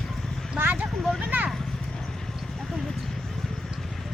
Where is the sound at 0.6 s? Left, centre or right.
Right.